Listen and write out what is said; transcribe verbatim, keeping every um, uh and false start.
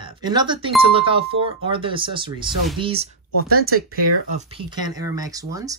Another thing to look out for are the accessories. So these authentic pair of Pecan Air Max ones.